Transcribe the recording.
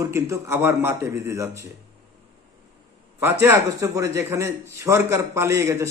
কিন্তু আবার মাঠে বেঁধে যাচ্ছে। 5ই আগস্টের পরে যেখানে সরকার পালিয়ে গেছে।